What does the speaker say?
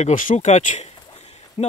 Czego szukać. No.